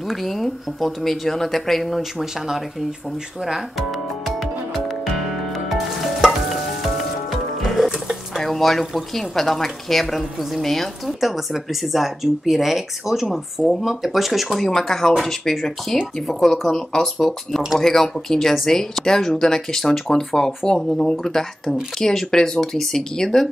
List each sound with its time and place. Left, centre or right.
0.1 s speech: centre
2.0 s speech: centre
4.4 s music: centre
5.7 s frying: centre
8.4 s speech: centre
14.7 s speech: centre